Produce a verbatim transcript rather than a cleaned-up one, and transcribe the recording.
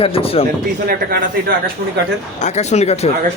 খাট দেখছিলাম। দেন পিছনে একটা কাঠ আছে, এটা আকাশমণি কাঠের। আকাশমণি কাঠের। আকাশ।